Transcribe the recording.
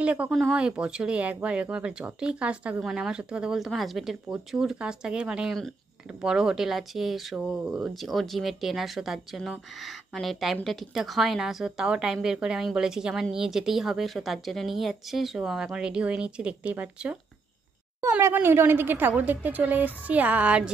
গেলে কখনো হয় বছরে একবার এরকম ব্যাপার, যতই কাজ থাকুক, মানে আমার সত্যি কথা বলতে আমার হাজব্যান্ডের প্রচুর কাজ থাকে, মানে একটা বড় হোটেল আছে, সো ওর জিমের ট্রেনার, সো তার জন্য মানে টাইমটা ঠিকঠাক হয় না। সো তাও টাইম বের করে আমি বলেছি যে আমার নিয়ে যেতেই হবে, সো তার জন্য নিয়ে যাচ্ছে। সো এখন রেডি হয়ে নিচ্ছি, দেখতেই পাচ্ছ। তো আমরা এখন নিউটাউনের দিকে ঠাকুর দেখতে চলে এসেছি। আর